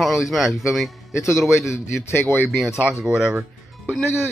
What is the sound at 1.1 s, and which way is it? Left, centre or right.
Speech, left.